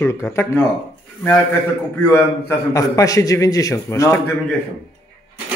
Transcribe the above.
Koszulka, tak? No, miarkę sobie kupiłem, czasem. A w pasie 90 masz, no, tak? 90.